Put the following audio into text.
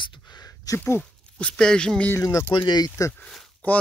Tipo os pés de milho na colheita,